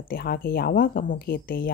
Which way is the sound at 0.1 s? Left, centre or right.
Left.